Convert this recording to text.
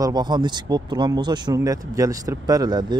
Baho nechik bo'lib turgan bo'lsa, shuningdek etib kelishtirib beriladi.